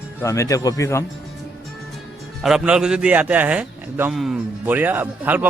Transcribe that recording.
তো আমি এতিয়া কফি খাম। আৰু আপোনালোকে যদি ইয়াতে আহে, একদম বঢ়িয়া ভাল পাব।